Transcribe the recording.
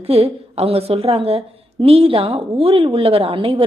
அவங்க சொல்றாங்க, நீ தான் ஊரில் உள்ளவர் அனைவரும்.